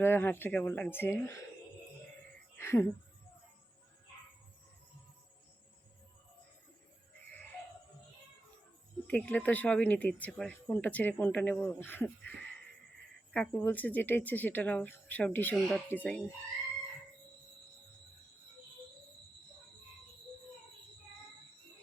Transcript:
হারটা কেমন লাগছে? দেখলে তো সবই নিতে ইচ্ছে করে, কোনটা ছেড়ে কোনটা নেব। কাকু বলছে যেটা ইচ্ছে সেটা নাও, সবটি সুন্দর ডিজাইন।